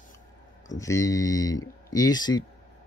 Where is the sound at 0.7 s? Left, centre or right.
Centre.